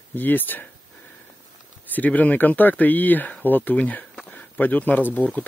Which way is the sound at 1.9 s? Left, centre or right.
Left.